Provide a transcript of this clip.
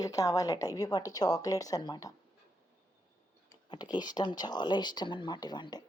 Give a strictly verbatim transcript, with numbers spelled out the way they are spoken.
ఇవి కావాలట. ఇవి వాటి చాక్లెట్స్ అనమాట. వాటికి ఇష్టం, చాలా ఇష్టం అనమాట ఇవంటే.